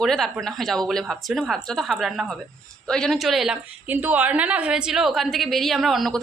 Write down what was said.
করে তারপর না হয় যাবো বলে ভাবছি, মানে ভাতটা তো হাফ রান্না হবে, তো ওই জন্য চলে এলাম। কিন্তু অর্ণা না ভেবেছিল ওখান থেকে বেরিয়ে আমরা অন্য কোথাও।